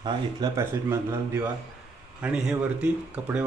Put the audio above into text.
हा इथला पॅसेजमधला दिवा आणि हे वरती कपडे.